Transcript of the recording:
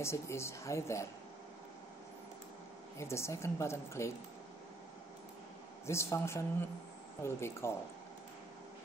Message is "Hi there." If the second button clicked, this function will be called.